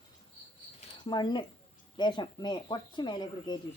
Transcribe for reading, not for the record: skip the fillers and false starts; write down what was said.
മണ്ണ് ലേശം കുറച്ച് മേലെ കൂടി കയറ്റി.